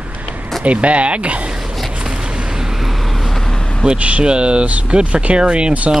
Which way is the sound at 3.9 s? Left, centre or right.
Right.